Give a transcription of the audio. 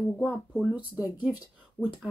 Will go and pollute the gift with.